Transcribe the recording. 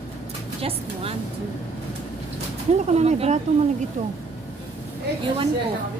Just one, two. Ano ka na barato man lagi to. Iwan ko.